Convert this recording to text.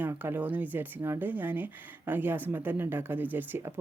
ആക്കാമല്ലോ എന്ന് വിചാരിച്ചങ്ങാണ്ട് ഞാൻ ഗ്യാസുമ്മേ തന്നെ ഉണ്ടാക്കാമെന്ന് വിചാരിച്ച്. അപ്പോൾ.